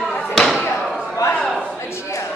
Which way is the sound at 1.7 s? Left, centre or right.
Left.